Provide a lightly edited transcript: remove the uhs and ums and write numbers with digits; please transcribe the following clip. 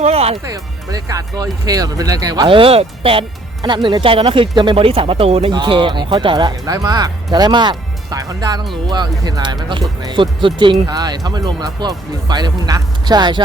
ไว้ก่อน เสพบรรยากาศตัว EK มันเป็นยังไงวะ เออ แต่อันดับหนึ่งในใจตอนนั้นคือยังเป็นบอดี้3ประตูใน EK อ๋อเข้าใจแล้ว อยากได้มาก จะได้มาก สาย Honda ต้องรู้ว่า EK9 มันก็สุดใน สุดสุดจริง ใช่ ถ้าไม่รวมนะพวกวิงไฟเลยพวกนะ ใช่ใช่